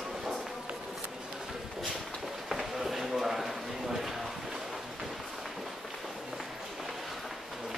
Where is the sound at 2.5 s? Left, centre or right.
Centre.